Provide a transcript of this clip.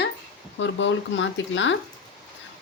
ஒரு பவுலுக்கு மாற்றிக்கலாம்.